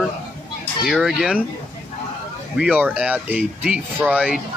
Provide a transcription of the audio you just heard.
Here again, we are at a deep fried